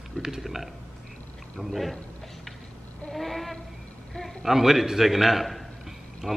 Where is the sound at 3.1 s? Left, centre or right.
Centre.